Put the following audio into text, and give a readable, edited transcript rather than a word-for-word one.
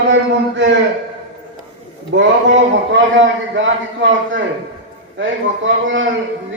মধ্যে বড় বড় ফতোয়া যা কিছু আছে, এই ফতোয়াগুলোর।